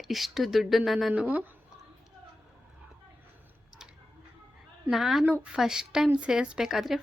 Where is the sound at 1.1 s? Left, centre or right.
Centre.